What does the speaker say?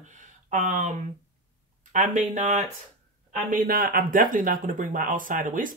I'm definitely not going to bring my outside of waist.